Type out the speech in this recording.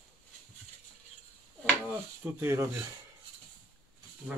A tutaj robię.